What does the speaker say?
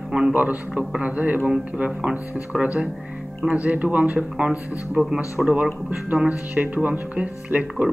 Font বড় ছোট করা যায় এবং কীভাবে ফন্ট চেঞ্জ করা যায়। আমরা যেটুকু অংশে ফন্ট চেঞ্জ করবো কিংবা ছোটো বড় করবো, শুধু আমরা সেইটুকু অংশকে সিলেক্ট করব।